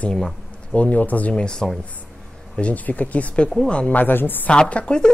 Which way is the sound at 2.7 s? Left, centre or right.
Left.